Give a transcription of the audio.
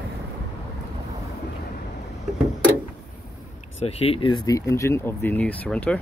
So here is the engine of the new Sorento.